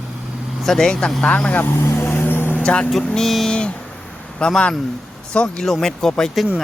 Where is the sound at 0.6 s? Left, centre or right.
Centre.